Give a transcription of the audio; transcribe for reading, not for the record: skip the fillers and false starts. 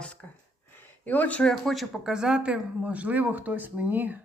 І от що я хочу показати, можливо, хтось мені.